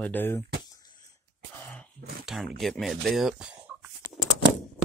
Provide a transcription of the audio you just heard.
Do. Time to get me a dip.